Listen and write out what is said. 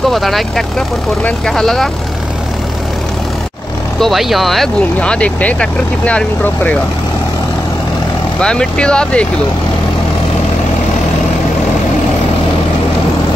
को बताना है कि ट्रैक्टर का परफॉर्मेंस कैसा लगा। तो भाई यहाँ है घूम, यहाँ देखते हैं ट्रैक्टर कितने आरपीएम ड्रॉप करेगा। भाई मिट्टी तो आप देख लो।